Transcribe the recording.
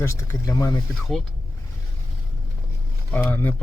Все ж таки для мене підход, а не.